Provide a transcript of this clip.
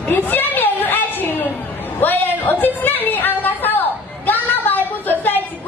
Mfeɛ 2 akyi no, wɔyɛɛ no otitenani ankasa wɔ Ghana Bible Society.